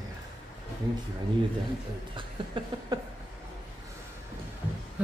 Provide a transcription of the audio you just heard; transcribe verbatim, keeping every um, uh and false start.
Thank you. I needed that.